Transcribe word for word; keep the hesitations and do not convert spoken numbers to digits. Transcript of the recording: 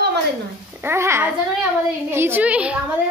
আমাদের নয়। হ্যাঁ, জানুয়ারি আমাদের ইন্ডিয়া কিছুই আমাদের।